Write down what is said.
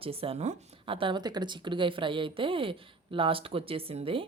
చేశాను. ఆ తర్వాత ఇక్కడ చిక్కుడుకాయ ఫ్రై అయితే లాస్ట్కి వచ్చేసింది.